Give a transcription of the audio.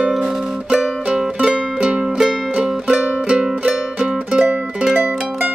(no speech)